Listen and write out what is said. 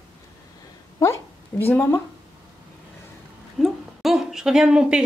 Ouais, bisous maman. Non. Bon, je reviens de mon périple.